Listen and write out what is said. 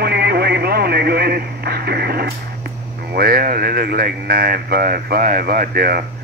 28 where you belong there, go ahead. Well, it look like 955 out there.